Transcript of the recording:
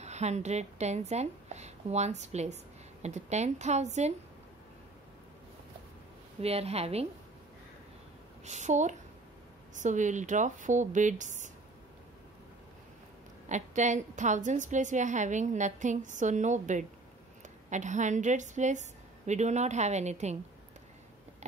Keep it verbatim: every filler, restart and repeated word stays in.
Hundred, tens and ones place. At the ten thousand we are having four, so we will draw four beads. At ten thousands place we are having nothing, so no bead. At hundreds place we do not have anything.